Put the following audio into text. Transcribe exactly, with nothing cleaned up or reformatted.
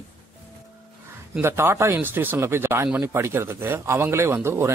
இந்த டாடா இன்ஸ்டிடியூஷனில் போய் ஜாயின் பண்ணி படிக்கிறதுக்கு அவங்களே வந்து ஒரு